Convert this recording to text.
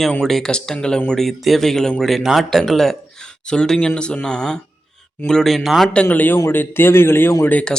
உங்களுடைய கஷ்டங்களை, உங்களுடைய தேவைகளை, உங்களுடைய நாட்டங்களை சொல்கிறீங்கன்னு சொன்னால், உங்களுடைய நாட்டங்களையோ உங்களுடைய தேவைகளையோ உங்களுடைய.